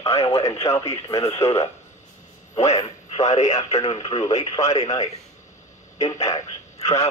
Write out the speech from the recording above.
Iowa and southeast Minnesota. When? Friday afternoon through late Friday night. Impacts: travel.